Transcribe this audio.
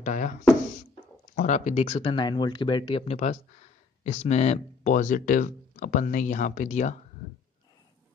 हटाया और आप ये देख सकते हैं 9 वोल्ट की बैटरी अपने पास। इसमें पॉजिटिव अपन ने यहाँ पे दिया।